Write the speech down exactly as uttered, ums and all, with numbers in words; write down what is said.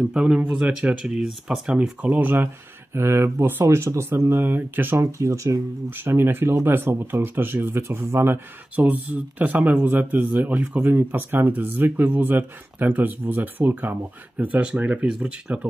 Pełnym W Z, czyli z paskami w kolorze, bo są jeszcze dostępne kieszonki, znaczy przynajmniej na chwilę obecną, bo to już też jest wycofywane, są te same W Z z oliwkowymi paskami, to jest zwykły W Z, ten to jest W Z full camo, więc też najlepiej zwrócić na to.